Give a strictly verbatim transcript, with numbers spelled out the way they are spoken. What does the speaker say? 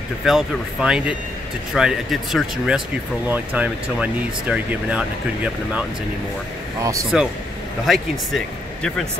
Developed it, refined it to try to, I did search and rescue for a long time until my knees started giving out and I couldn't get up in the mountains anymore. Awesome. So the hiking stick, different